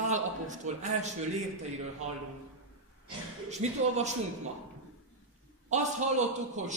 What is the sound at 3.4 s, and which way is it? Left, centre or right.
Speech, centre.